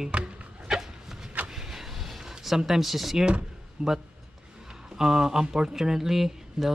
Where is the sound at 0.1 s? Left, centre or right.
Right.